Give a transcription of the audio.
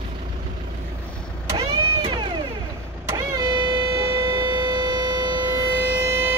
(no speech)